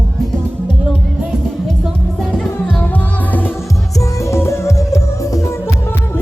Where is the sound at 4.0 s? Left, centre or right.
Left.